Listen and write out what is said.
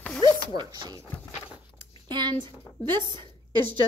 This worksheet. And this is just